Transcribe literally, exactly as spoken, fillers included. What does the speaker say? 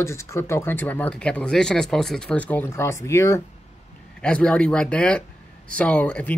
Largest cryptocurrency by market capitalization, has posted its first golden cross of the year. As we already read that. So if you